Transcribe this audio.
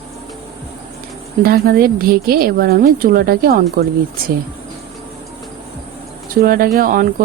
ঢাকনা দিয়ে ঢেকে এবার আমি চুলাটাকে অন করে দিচ্ছি। চুলাটাকে অন।